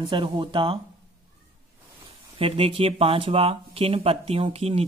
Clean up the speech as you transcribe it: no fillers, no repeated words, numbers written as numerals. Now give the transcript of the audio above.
Answer होता। फिर देखिए पांचवा, किन पत्तियों की।